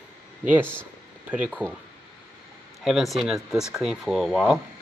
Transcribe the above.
Yes, pretty cool. Haven't seen it this clean for a while.